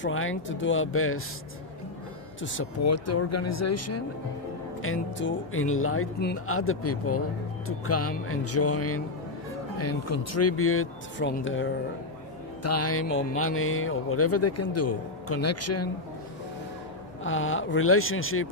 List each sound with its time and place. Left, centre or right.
0.0 s speech: left
2.4 s speech: left
17.2 s speech: left